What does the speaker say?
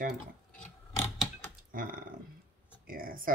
Yeah, so.